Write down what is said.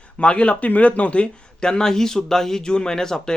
मागील हप्ते मिळत नव्हते, त्यांनाही सुद्धा ही जून महिन्याचा हप्ता.